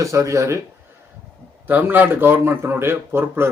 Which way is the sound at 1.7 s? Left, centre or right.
Right.